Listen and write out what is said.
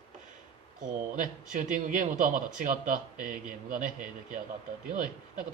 こうね、シューティングゲームとはまた違ったゲームがね、出来上がったっていうので、なんか。